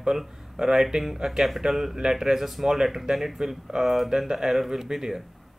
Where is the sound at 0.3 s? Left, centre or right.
Centre.